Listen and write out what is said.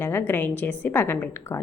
ఇలాగా గ్రైండ్ చేసి పక్కన పెట్టుకోవాలి.